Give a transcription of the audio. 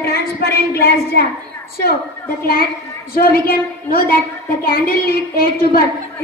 Transparent glass jar. So we can know that the candle need air to burn.